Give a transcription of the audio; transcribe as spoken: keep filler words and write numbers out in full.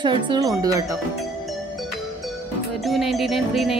ഷർട്ട്സുകളും ഉണ്ട് കേട്ടോ. Two ninety nine, three.